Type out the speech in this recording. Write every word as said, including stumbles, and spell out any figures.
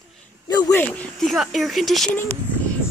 No way! They got air conditioning?